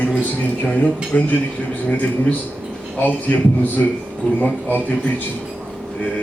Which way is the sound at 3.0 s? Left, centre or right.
Left.